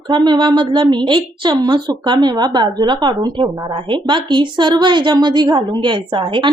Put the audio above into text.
सुकामेवामधला मी 1 चम्मच सुकामेवा बाजूला काढून ठेवणार आहे. बाकी सर्व ह्याच्यामध्ये घालून घ्यायचं आहे. आणि